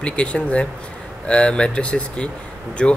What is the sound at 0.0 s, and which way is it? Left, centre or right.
Speech, centre.